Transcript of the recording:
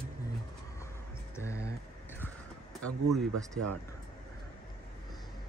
ते अंगूर बी बस त्यार न।